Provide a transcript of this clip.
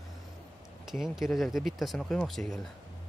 Keyin kelajakda bittasini qo'ymoqchi ekanlar.